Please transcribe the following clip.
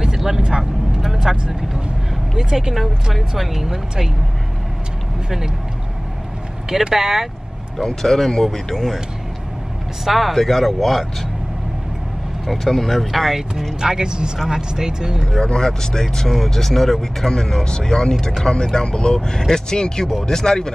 Let me talk. Let me talk to the people. We're taking over 2020. Let me tell you. We finna get a bag. Don't tell them what we doing. Stop. They gotta watch. Don't tell them everything. All right, then. I guess you're just gonna have to stay tuned. Y'all gonna have to stay tuned. Just know that we coming though. So y'all need to comment down below. It's Team Cubo. This not even